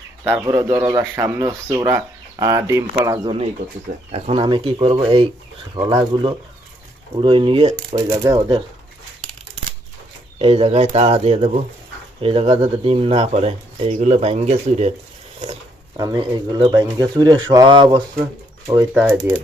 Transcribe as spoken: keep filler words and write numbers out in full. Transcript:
তারপরে দরজার সামনে হচ্ছে ওরা ডিম পাড়ার জন্য এই করতেছে। এখন আমি কি করব, এই শলাগুলো উড়োই নিয়ে ওই জায়গায় ওদের এই জায়গায় তা দিয়ে দেবো, এই জায়গায় যাতে ডিম না পারে। এইগুলো ভাঙ্গে চুরে আমি এইগুলো ভাঙ্গে চুরে সব হচ্ছে ওই তাই দিয়ে।